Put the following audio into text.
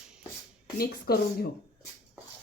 Mix करून घेऊ.